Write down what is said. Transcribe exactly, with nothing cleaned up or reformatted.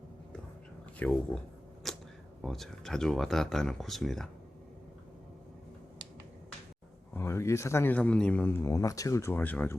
또 이렇게 오고 뭐 자주 왔다 갔다 하는 코스입니다. 어, 여기 사장님 사모님은 워낙 책을 좋아하셔가지고.